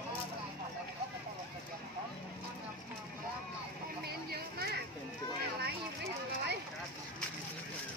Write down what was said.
คอมเมนต์เยอะมากแต่ไลค์ยังไม่ถึง100